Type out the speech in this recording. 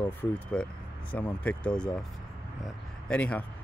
Fruits, but someone picked those off. Anyhow.